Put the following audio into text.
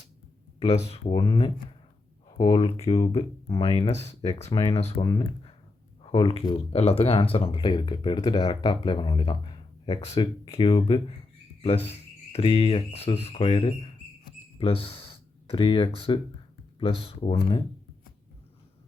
Plus 1 whole cube minus x minus 1 whole cube. எல்லாத்துக்கும் answer நம்மள்ட்ட இருக்குது. இப்போ எடுத்து டேரெக்டாக அப்ளை பண்ண வேண்டியதான். X cube plus three x square plus three x plus 1.